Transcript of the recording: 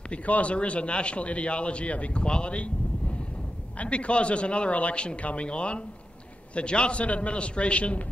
Because there is a national ideology of equality, and because there's another election coming on, the Johnson administration